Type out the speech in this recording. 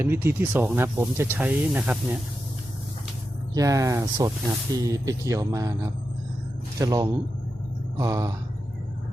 เป็นวิธีที่สองนะครับผมจะใช้นะครับเนี่ย หญ้าสดนะครับที่ไปเกี่ยวมานะครับ จะลอง